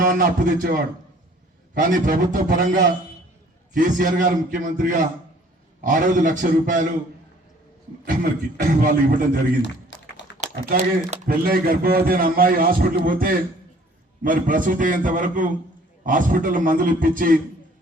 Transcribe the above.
అప్పు తెచ్చేవాడు. కానీ ప్రభుత్వ పరంగా కేసీఆర్ గారు ముఖ్యమంత్రిగా ఆ రోజు 1,00,000 రూపాయలు మరి వాళ్ళు ఇవ్వడం జరిగింది. అట్లాగే పెళ్ళై గర్భవతి అయిన అమ్మాయి హాస్పిటల్ పోతే మరి ప్రసూతి అయ్యేంత వరకు హాస్పిటల్లో మందులు ఇప్పించి.